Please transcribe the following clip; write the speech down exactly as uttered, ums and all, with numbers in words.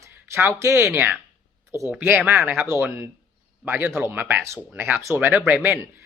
ชาลเก้เนี่ย โอ้โห แย่มากนะครับ โดน บาเยิร์นถล่มมา แปดศูนย์ นะครับ ส่วนแวร์เดอร์เบรเมน